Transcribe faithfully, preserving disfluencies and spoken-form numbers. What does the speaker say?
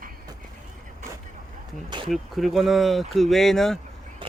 음, 그- 그리고는 그 외에는.